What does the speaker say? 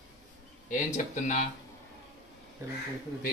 ఏం చెప్తున్నా?